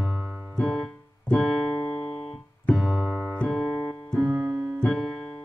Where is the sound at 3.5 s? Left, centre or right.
Centre.